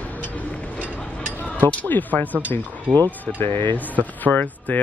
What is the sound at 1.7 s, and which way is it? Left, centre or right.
Speech, left.